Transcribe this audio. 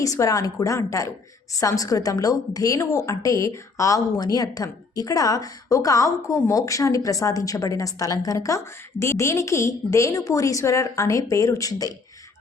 ఈశ్వర అని కూడా అంటారు. సంస్కృతంలో ధేనువు అంటే ఆవు అని అర్థం. ఇక్కడ ఒక ఆవుకు మోక్షాన్ని ప్రసాదించబడిన స్థలం కనుక దీనికి ధేనుపురీశ్వరర్ అనే పేరు వచ్చింది.